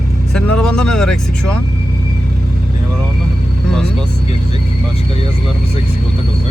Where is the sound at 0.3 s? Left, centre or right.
Centre.